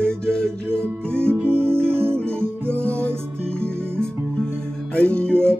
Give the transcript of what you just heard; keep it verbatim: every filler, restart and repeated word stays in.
Judge your people in justice, and your.